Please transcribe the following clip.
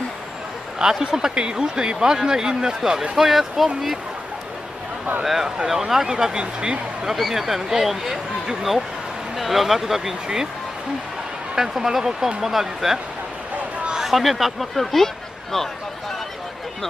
A tu są takie i różne, i ważne, i inne sprawy. To jest pomnik Leonardo da Vinci. Prawie mnie ten gołąb dziubnął. Leonardo da Vinci. Ten, co malował tą Monalizę. Pamiętasz, Marcelku? No. No.